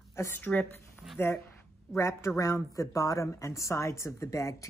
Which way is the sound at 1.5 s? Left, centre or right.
Left.